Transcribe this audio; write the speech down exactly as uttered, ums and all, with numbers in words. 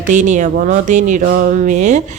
သေးနေရပေါ့နော်။သေးနေတော့မင်း။